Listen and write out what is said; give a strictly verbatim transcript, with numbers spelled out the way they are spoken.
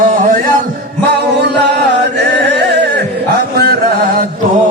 দয়াল মাওলা রে, আমরা তো।